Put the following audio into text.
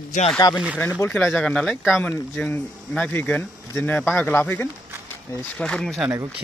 जोंहा गाबोननिफ्रायनो बल खेला जागोन नालाय, गाबोन जों नायफैगोन, बिदिनो बाहागो लाफैगोन सिख्लाफोर मोसानायखौ।